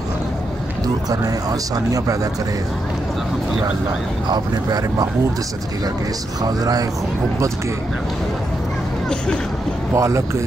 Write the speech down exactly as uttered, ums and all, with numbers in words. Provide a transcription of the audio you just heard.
दूर करें, आसानियाँ पैदा करें। या अल्लाह, आपने प्यारे महबूब के सदक़े करके इस ख़ज़राए गुंबद के पालक।